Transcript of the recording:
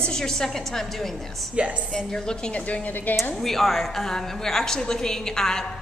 This is your second time doing this. Yes. And you're looking at doing it again? We are, and we're actually looking at